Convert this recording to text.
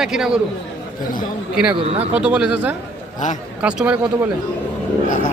কিনা গরু? কিনা গরু না? কত বলে চাচা? হ্যাঁ। কাস্টমারে কত বলে?